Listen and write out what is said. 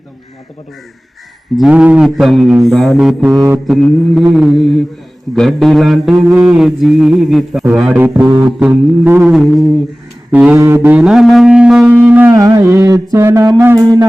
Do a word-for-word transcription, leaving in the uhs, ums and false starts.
జీవితం రాలిపోతుంది, గడ్డి లాంటిది జీవితం వాడిపోతుంది. ఏ దినమైనా ఏ క్షణమైనా.